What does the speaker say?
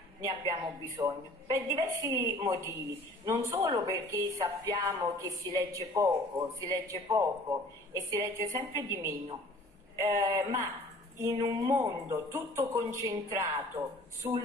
Ne abbiamo bisogno per diversi motivi, non solo perché sappiamo che si legge poco, si legge poco e si legge sempre di meno, ma in un mondo tutto concentrato sul